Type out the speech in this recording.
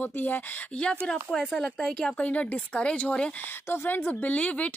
होती है, या फिर आपको ऐसा लगता है कि आप कहीं ना डिस्करेज हो रहे हैं, तो friends believe it.